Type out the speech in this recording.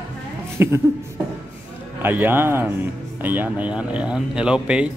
Ayan. Ayan, ayan, ayan. Hello, Paige.